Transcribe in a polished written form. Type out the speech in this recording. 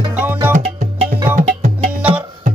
Oh no, no, never.